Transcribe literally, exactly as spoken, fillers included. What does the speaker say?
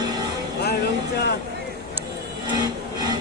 ভাই রংচা।